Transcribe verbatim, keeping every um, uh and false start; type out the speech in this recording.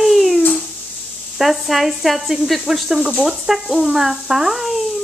Das heißt, herzlichen Glückwunsch zum Geburtstag, Oma. Fein.